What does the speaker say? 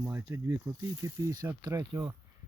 Це 2 копійки 53-го.